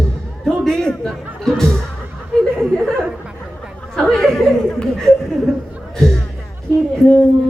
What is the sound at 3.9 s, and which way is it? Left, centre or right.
Chuckle, centre.